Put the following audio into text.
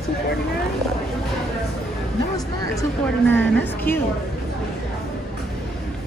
$249? No, it's not $249. That's cute.